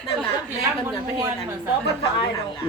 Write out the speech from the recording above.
นั่นล่ะแม่เพิ่นก็ไปเฮ็ดอัน บ่เพิ่นบ่อายดอก